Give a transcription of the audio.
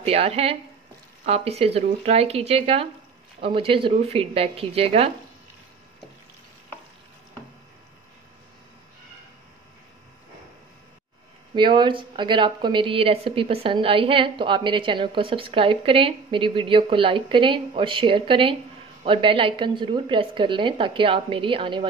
तैयार है। आप इसे ज़रूर ट्राई कीजिएगा और मुझे ज़रूर फीडबैक कीजिएगा। व्यूअर्स, अगर आपको मेरी ये रेसिपी पसंद आई है तो आप मेरे चैनल को सब्सक्राइब करें, मेरी वीडियो को लाइक करें और शेयर करें और बेल आइकन ज़रूर प्रेस कर लें ताकि आप मेरी आने वाली।